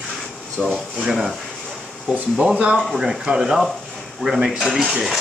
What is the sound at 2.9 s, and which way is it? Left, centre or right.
Speech, centre.